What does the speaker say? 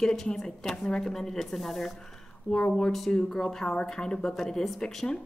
Get a chance, I definitely recommend it. It's another World War II girl power kind of book, but it is fiction.